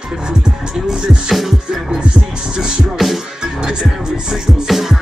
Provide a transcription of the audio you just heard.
If we yield the shield, then we cease to struggle. 'Cause every single